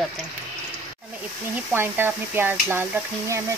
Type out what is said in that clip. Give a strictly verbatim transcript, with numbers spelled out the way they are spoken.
जाते हैं। हमें इतनी ही पॉइंट तक अपनी प्याज लाल रखनी है, हमें।